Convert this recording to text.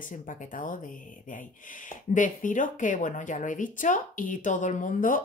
Desempaquetado de ahí. Deciros que, bueno, ya lo he dicho y todo el mundo